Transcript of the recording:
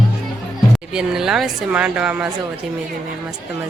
બેનને લાવે છે માંડવામાં, જો ધીમે ધીમે મસ્ત.